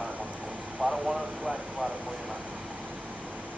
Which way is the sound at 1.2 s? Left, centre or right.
Right.